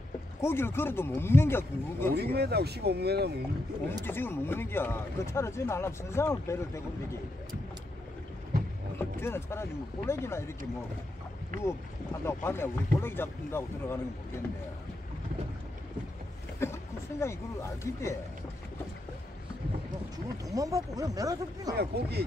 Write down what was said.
고기를 걸어도 못 먹는 게야, 궁금한 5, 6m하고 15m 못 먹지, 저걸 못 먹는 게야. 그 차를 저는 하려면 선상을 배를 대고 되게. 저는 차라리 뭐 볼래기나 이렇게 뭐 누워 한다고 밤에 우리 볼래기 잡는다고 들어가는 건 모르겠는데. 그 선장이 그걸 알기대. 저걸 돈만 받고 그냥 내려줬구나. 그냥 고기.